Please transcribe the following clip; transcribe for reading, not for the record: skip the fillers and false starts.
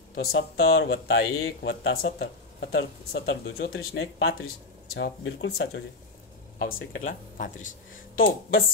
તો 17 વત્તા 1 વત્તા 17, 17 17 દુ 34 ને 1 35. જવાબ બિલકુલ સાચો છે. આવશે કેટલા? 35. તો બસ.